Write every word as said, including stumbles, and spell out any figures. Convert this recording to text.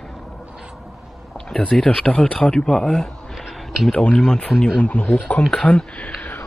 Da seht ihr Stacheldraht überall, damit auch niemand von hier unten hochkommen kann.